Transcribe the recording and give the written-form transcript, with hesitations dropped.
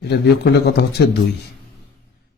এটা বিয়োগ করলে কত হচ্ছে? 2।